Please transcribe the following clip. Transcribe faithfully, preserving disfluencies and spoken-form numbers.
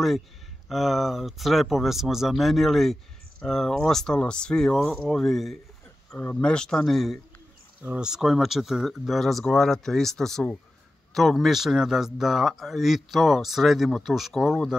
Crepove smo zamenili, ostalo svi ovi meštani s kojima ćete da razgovarate isto su tog mišljenja da, da i to sredimo tu školu, da.